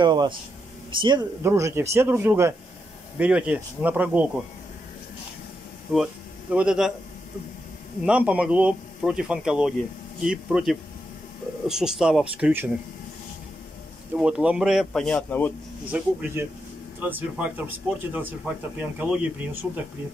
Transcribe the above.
У вас? Все дружите, все друг друга берете на прогулку. Вот. Вот это нам помогло против онкологии и против суставов скрюченных. Вот ламбре, понятно. Вот загуглите трансфер-фактор в спорте, трансфер-фактор при онкологии, при инсультах, при